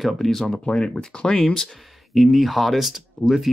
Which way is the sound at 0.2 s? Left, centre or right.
Centre.